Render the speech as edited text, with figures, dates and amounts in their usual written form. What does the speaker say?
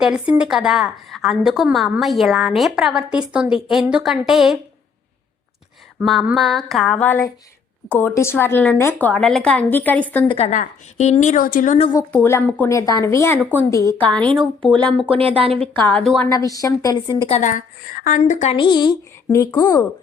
తెలిసింది కదా, అందుకు మా అమ్మ ఇలానే ప్రవర్తిస్తుంది. ఎందుకంటే మా అమ్మ కావాలి కోటీశ్వరులనే కోడలుగా అంగీకరిస్తుంది కదా. ఇన్ని రోజులు నువ్వు పూలు అమ్ముకునేదానివి అనుకుంది, కానీ నువ్వు పూలు అమ్ముకునేదానివి కాదు అన్న విషయం తెలిసింది కదా. అందుకని నీకు